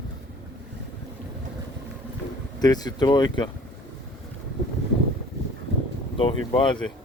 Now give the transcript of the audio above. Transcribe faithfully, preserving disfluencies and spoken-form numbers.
тридцять три. Довгій базі.